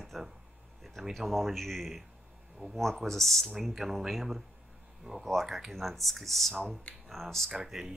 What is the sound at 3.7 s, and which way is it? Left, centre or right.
Speech, centre.